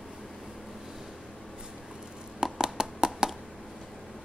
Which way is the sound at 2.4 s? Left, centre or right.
Centre.